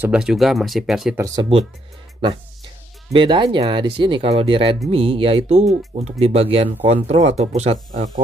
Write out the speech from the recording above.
11 juga masih versi tersebut. Nah, bedanya di sini kalau di Redmi yaitu untuk di bagian kontrol atau pusat